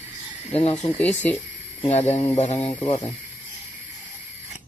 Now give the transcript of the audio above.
Dan langsung keisi, nggak ada yang barang yang keluar nih.